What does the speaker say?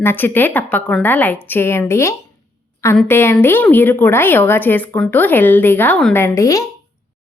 నచ్చితే తప్పకుండా లైక్ చేయండి. అంతే అండి, మీరు కూడా యోగా చేసుకుంటూ హెల్తీగా ఉండండి.